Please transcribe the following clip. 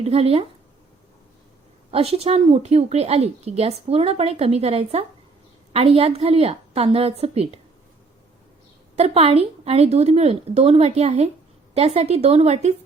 घालूया. अशी छान मोठी उकळी आली की गॅस पूर्णपणे कमी करायचा आणि यात घालूया तांदळाचं पीठ. तर पाणी आणि दूध मिळून 2 वाटी आहे, त्यासाठी 2 वाटीच.